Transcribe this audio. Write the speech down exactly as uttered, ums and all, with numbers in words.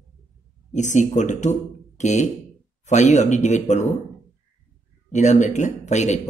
is equal to k five அப்படி divide பண்ணுவோம். டினாமினேட்டரில் ஃபைவ் ரைட்.